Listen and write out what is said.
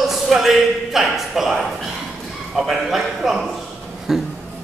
Swelly kites belike. I went like crumbs.